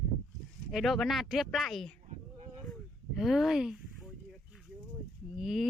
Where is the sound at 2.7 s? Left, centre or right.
Centre.